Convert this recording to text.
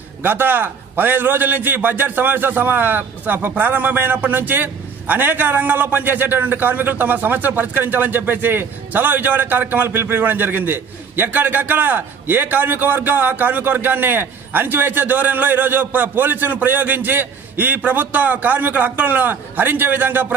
గత 15 రోజుల నుంచి బడ్జెట్ సమావేశం ప్రారంభమైనప్పటి నుంచి అనేక రంగాల్లో పనిచేసేటటువంటి కార్మికులు తమ సమస్యలు పరిష్కరించాలని చెప్పేసి చలో విజయవాడ కార్యక్రమాలు పిలుపునివ్వడం జరిగింది. ఎక్కడికక్కడ ఏ కార్మిక వర్గం ఆ కార్మిక వర్గాన్ని అణిచివేసే ధోరణిలో ఈరోజు పోలీసులను ప్రయోగించి ఈ ప్రభుత్వ కార్మికుల హక్కులను హరించే విధంగా.